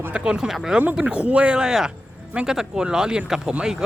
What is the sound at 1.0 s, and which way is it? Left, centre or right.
Speech, right.